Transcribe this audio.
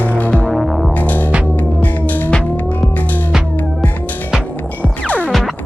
(no speech)